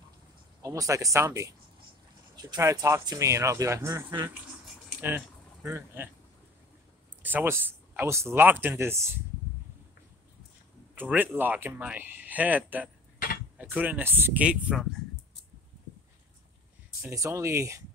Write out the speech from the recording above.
Almost like a zombie. She'll try to talk to me and I'll be like, eh, eh. Because I was locked in this gridlock in my head that I couldn't escape from. And it's only